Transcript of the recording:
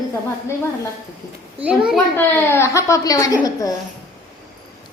भात लय भारी लागतो की. पण लय भारी. पोट हापापल्यावानी होतं.